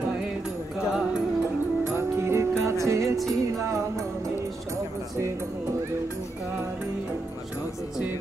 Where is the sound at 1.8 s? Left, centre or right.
Right.